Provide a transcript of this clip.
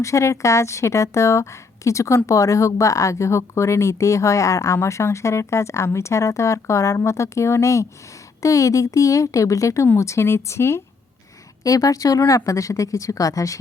সংসারের কাজ সেটা তো কিছুক্ষণ পরে হোক বা আগে হোক করে নিতেই হয়। আর আমার সংসারের কাজ আমি ছাড়া তো আর করার মতো কেউ নেই। তো এদিক দিয়ে টেবিলটা একটু মুছে নিচ্ছি। এবার চলুন আপনাদের সাথে কিছু কথা।